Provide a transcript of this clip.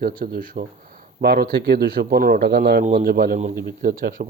হচ্ছে 212 থেকে 215 টাকা। নারায়ণগঞ্জে ব্রয়লার মুরগি বিক্রি হচ্ছে 100।